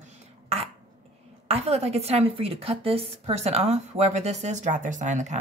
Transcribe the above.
I feel like it's time for you to cut this person off. Whoever this is, drop their sign in the comments.